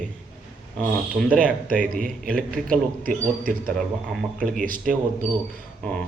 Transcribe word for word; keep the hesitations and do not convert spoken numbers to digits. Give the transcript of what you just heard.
ತೊಂದರೆ ಆಗ್ತಾಯಿದೆಯೇ? ಎಲೆಕ್ಟ್ರಿಕಲ್ ಓದ್ತಿ ಓದ್ತಿರ್ತಾರಲ್ವ, ಆ ಮಕ್ಕಳಿಗೆ ಎಷ್ಟೇ ಓದಿದ್ರು.